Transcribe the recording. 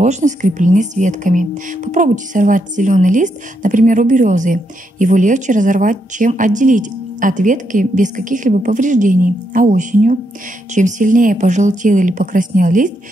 Прочно скреплены с ветками. Попробуйте сорвать зеленый лист, например, у березы. Его легче разорвать, чем отделить от ветки без каких-либо повреждений. А осенью? Чем сильнее пожелтел или покраснел лист,